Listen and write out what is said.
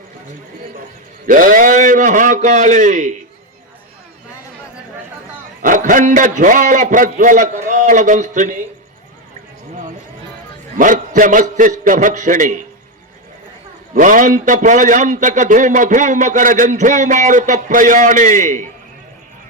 జై మహాకాళి. అఖండ జ్వాల ప్రజ్వల కరాల దంష్టిని, మర్త్య మస్తిష్క భక్షిణి, ధ్వాంత ప్రళయాంతక ధూమ ధూమకర జంఝూమారుత ప్రయాణి.